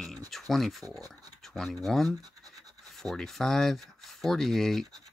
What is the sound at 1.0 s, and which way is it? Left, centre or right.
Speech, right.